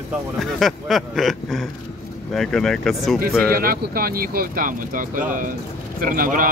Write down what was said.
Tamo ne mogu da se pojavim. Neka super. Ti si onako kao njihov tamo, tako da crna brada.